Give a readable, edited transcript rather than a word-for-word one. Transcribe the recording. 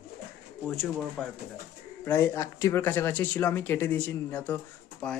প্রচুর বড় পায়ের ফেদার, প্রায় এক টিপের কাছাকাছি ছিল, আমি কেটে দিয়েছি না তো পায়ে।